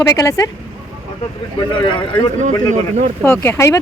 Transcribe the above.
ಬೇಕಲ್ಲ sir? Okay, 50.